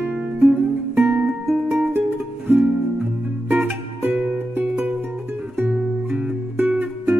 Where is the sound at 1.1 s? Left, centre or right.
Right.